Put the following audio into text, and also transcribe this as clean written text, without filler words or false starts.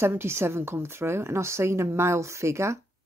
77 come through, and I seen a male figure.